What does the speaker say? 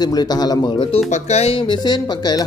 Boleh tahan lama. Lepas tu pakai mesin, pakailah.